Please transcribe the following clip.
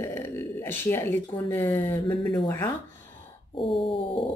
الأشياء اللي تكون ممنوعة.